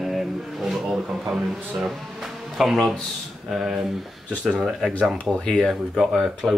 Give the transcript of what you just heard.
All the components. So conrods, just as an example here, we've got a